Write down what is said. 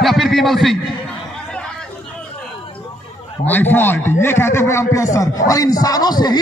या फिर विमल Singh. My fault ये कहते हुए अंपायर सर, और इंसानों से ही।